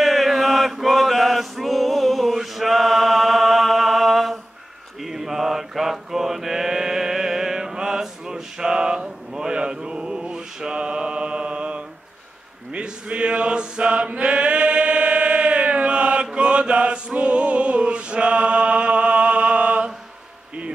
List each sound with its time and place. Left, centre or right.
0.0 s chant: centre
5.0 s mantra: centre; by 11.8 s right
12.7 s chant: right